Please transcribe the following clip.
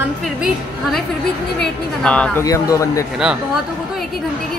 हमें फिर भी इतनी वेट नहीं करना पड़ा। क्योंकि हम दो बंदे थे ना। बहुतों को तो एक ही घंटे की।